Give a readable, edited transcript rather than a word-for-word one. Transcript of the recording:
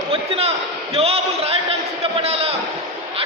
వచ్చిన జవాబులు రాయటానికి సిద్ధపడాలా.